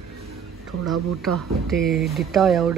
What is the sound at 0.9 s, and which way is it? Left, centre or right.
Speech, centre.